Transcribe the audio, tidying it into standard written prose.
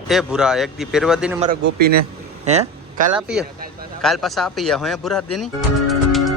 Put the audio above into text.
એ ભૂરા, એક દી પહેરવા દે ને મારા ગોપીને. હે, કાલ આપીએ, કાલ પાછા આપીએ. હે ભૂરા, દેની.